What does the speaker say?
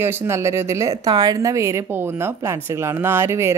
അത്യാവശ്യം നല്ല രീതിയിൽ താഴ്ന്ന വേര് പോകുന്ന പ്ലാന്റ്സുകളാണ്. നാല് വേര്.